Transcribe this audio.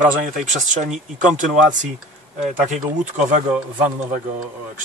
Wrażenie tej przestrzeni i kontynuacji takiego łódkowego, wannowego.